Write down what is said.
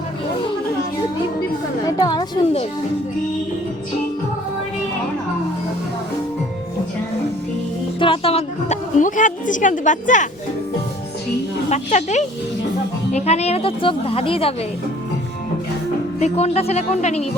এটা আরো সুন্দর। তোরা তো আমার মুখে হাত দিচ্ছিস কেন? তুই বাচ্চা বাচ্চা তুই। এখানে এরা তো চোখ ধাঁধিয়ে যাবে। তুই কোনটা ছেড়ে কোনটা নিবি?